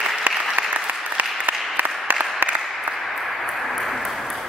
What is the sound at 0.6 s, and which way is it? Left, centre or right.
Applause, right.